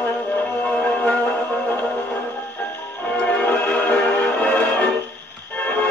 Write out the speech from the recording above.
(no speech)